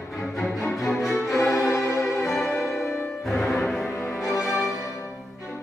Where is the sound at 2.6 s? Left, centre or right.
Left.